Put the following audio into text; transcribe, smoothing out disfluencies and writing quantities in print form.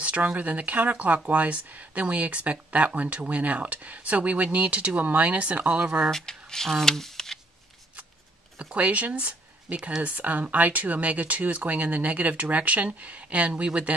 Stronger than the counterclockwise, then we expect that one to win out. So we would need to do a minus in all of our equations because I2 omega 2 is going in the negative direction, and we would then